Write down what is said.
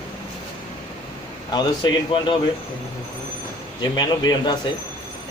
আমাদের second point হবে যে ম্যানোব্রিয়ামটা আছে।